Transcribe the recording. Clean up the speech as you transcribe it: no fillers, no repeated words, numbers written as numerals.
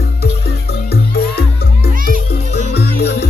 Sing mangan.